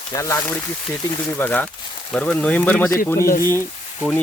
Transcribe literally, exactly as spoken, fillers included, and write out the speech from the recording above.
या लागवडीची सेटिंग तुम्ही बघा, बरोबर. नोव्हेंबरमध्ये दीडशे कोणीही कोणी.